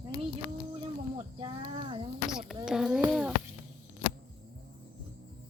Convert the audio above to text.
ยังมีอยู่ยังบ่หมดจ้า ยังไม่หมดเลย ตายแล้ว